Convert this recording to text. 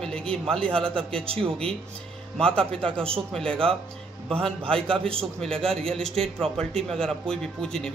मिलेगी, माली हालत आपकी अच्छी होगी, माता पिता का सुख मिलेगा, बहन भाई का भी सुख मिलेगा। Real estate property में अगर आप कोई भी पूंजी निवेश।